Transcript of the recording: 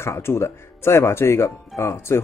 卡住的，再把这个啊最。